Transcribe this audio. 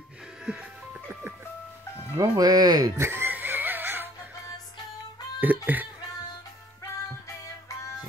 Go away.